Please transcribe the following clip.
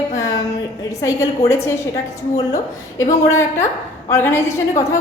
Recycle করেছে সেটা কিছু বললো এবং ওরা একটা অর্গানাইজেশনের কথাও।